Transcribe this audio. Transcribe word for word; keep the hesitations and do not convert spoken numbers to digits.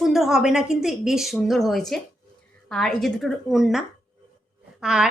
সুন্দর হবে না, কিন্তু বেশ সুন্দর হয়েছে। আর এই যে দুটো ওড়না আর।